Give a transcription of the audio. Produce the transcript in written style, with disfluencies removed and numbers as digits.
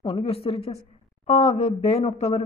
Onu göstereceğiz. A ve B noktaları.